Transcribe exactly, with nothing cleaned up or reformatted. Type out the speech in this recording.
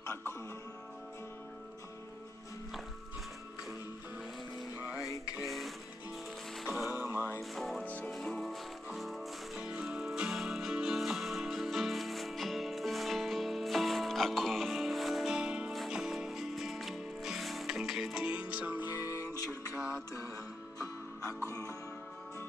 Acum, când nu mai cred că mai pot să lupt. Acum, când credința mi-e încercată. Acum.